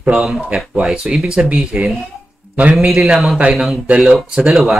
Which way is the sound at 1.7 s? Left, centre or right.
Centre.